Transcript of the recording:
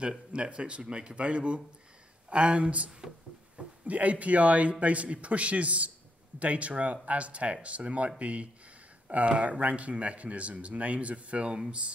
That Netflix would make available. And the API basically pushes data out as text. So there might be ranking mechanisms, names of films.